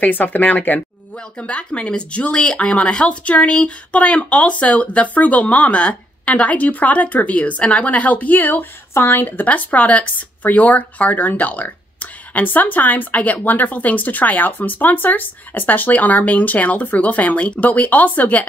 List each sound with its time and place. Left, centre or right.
0.0 s speech: left